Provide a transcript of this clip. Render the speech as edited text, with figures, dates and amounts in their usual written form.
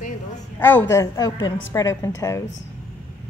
Sandals. Oh, the open, spread open toes.